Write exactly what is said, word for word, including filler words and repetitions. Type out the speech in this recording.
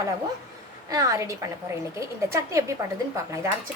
நான் ரெடி பண்ண போகிறேன் இன்றைக்கி. இந்த சட்னி எப்படி பண்ணுறதுன்னு பார்க்கலாம். இதை அரைச்சி.